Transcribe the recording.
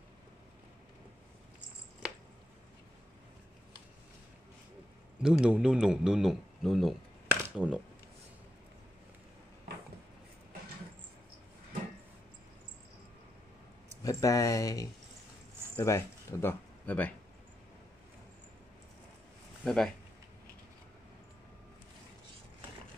No no no no no no no no no no。拜拜，拜拜，豆豆，拜拜，拜拜。